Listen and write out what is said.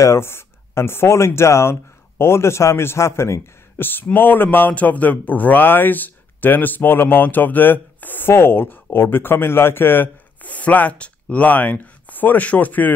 Curve and falling down all the time is happening. A small amount of the rise, then a small amount of the fall, or becoming like a flat line for a short period.